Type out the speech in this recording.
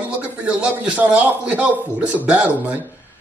You looking for your lover, you sound awfully helpful. This is a battle, man.